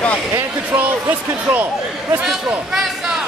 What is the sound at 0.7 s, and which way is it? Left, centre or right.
Speech, right.